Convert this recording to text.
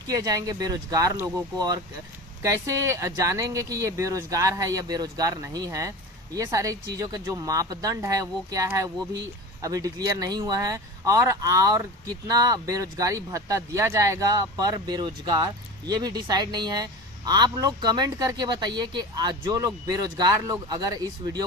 किए जाएंगे बेरोजगार लोगों को और कैसे जानेंगे कि ये बेरोजगार है या बेरोजगार नहीं है, ये सारी चीज़ों के जो मापदंड है वो क्या है वो भी अभी डिक्लेयर नहीं हुआ है। और कितना बेरोजगारी भत्ता दिया जाएगा पर बेरोजगार, ये भी डिसाइड नहीं है। आप लोग कमेंट करके बताइए कि जो लोग बेरोजगार लोग अगर इस वीडियो।